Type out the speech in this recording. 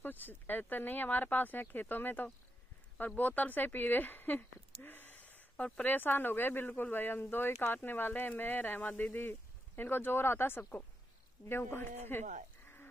कुछ ऐसा नहीं हमारे पास है खेतों में तो, और बोतल से पी रहे और परेशान हो गए बिल्कुल भाई। हम दो ही काटने वाले हैं, मैं रहमा दीदी, इनको जोर आता है सबको गेहूं काटते।